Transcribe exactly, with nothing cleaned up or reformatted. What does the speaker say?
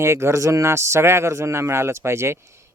हे गरजूंना, सगळ्या गरजूंना मिळालंच पाहिजे.